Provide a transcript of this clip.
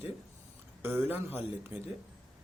Öğlen halletmedi.